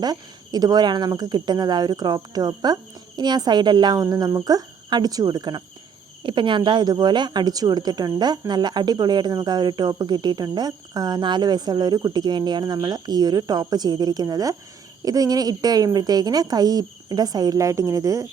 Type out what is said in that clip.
ഇതുപോലെയാണ് നമുക്ക് കിട്ടുന്നത് ആ ഒരു ക്രോപ്പ് ടോപ്പ്. ഇനി ആ സൈഡെല്ലാം ഒന്ന് നമുക്ക് അടിച്ചു കൊടുക്കണം. ഇപ്പം ഞാൻ എന്താ ഇതുപോലെ അടിച്ചു കൊടുത്തിട്ടുണ്ട്. നല്ല അടിപൊളിയായിട്ട് നമുക്ക് ആ ഒരു ടോപ്പ് കിട്ടിയിട്ടുണ്ട്. 4 വയസ്സുള്ള ഒരു കുട്ടിക്ക് വേണ്ടിയാണ് നമ്മൾ ഈ ഒരു ടോപ്പ് ചെയ്തിരിക്കുന്നത്. ഇതിങ്ങനെ ഇട്ട് കഴിയുമ്പോഴത്തേക്കിന് കൈയുടെ സൈഡിലായിട്ട് ഇങ്ങനെ ഇത്.